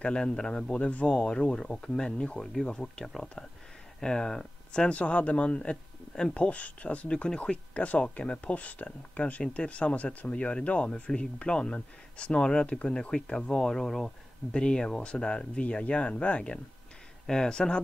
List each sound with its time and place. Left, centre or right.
0.0 s speech: centre